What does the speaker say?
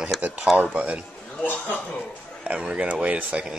Hit the tar button. Whoa. And we're gonna wait a second.